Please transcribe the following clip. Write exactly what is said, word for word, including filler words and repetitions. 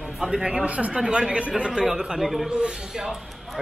आप दिखाएंगे सस्ता जुगाड़ भी कैसे कर सकते हो यहाँ पे खाने के लिए।